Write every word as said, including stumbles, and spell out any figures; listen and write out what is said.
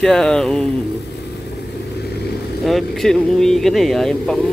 Siya, um, sabi kasi umuwi ka na eh. Ayaw pa.